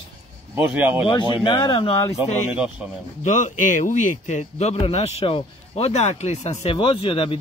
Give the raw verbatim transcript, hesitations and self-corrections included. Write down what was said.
Božja volja, Boži, moj Memo. Naravno, ali ste... Dobro mi došao, Memo. Do, e, uvijek te dobro našao. Odakle sam se vozio da bi